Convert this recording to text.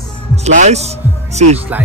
Slice? Sì. Slice.